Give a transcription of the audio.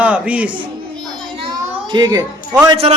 20. ठीक आहे. ओय चला.